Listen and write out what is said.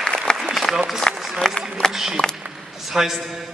Ich glaube, das heißt hier nicht schick. Das heißt